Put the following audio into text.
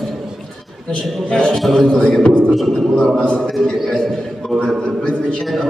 Значить, по-перше, Шановні колеги, просто щоб не була у нас якась, ми, звичайно,